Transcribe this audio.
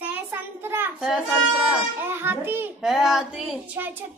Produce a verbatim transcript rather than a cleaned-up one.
से संतरा। से संतरा। है हाथी। है हाथी। छह।